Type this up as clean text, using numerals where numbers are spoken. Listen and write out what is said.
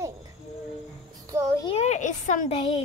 So here is some dahi.